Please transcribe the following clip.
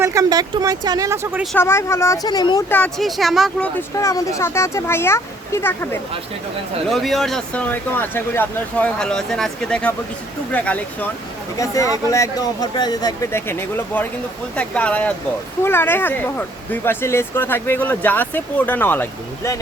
Welcome back to my channel. আশা করি সবাই ভালো আছেন। এই মুহূর্তে আছি শ্যামা ক্লথ স্টোর, আমাদের সাথে আছে ভাইয়া। কি দেখাবেন? হ্যালো ভিউয়ার্স, আসসালামু আলাইকুম। আশা করি আপনারা সবাই ভালো আছেন। আজকে দেখাবো কিছু টুকরা কালেকশন, ঠিক আছে? এগুলো একদম অফার প্রাইসে থাকবে। দেখেন, এগুলো বড় কিন্তু ফুল থাকবে, 2.5 হাত বড়। ফুল 2.5 হাত বহর। দুই পাশে লেস করা থাকবে। এগুলো যা আছে পুরোটা নেওয়া লাগবে, বুঝলেন?